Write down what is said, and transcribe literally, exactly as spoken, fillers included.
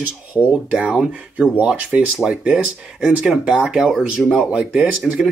Just hold down your watch face like this, and it's gonna back out or zoom out like this, and it's gonna